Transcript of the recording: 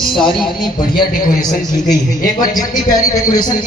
सारी इतनी बढ़िया डेकोरेशन की गई है। एक बार जितनी प्यारी डेकोरेशन।